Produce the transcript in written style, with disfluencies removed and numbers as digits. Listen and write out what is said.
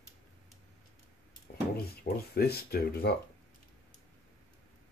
What does this do? Does that...